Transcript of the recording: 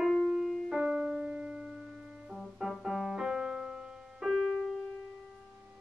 (no speech)